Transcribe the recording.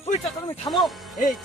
ওই চাচা, তুমি থামো। এই।